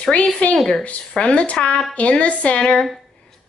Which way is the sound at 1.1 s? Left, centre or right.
Left.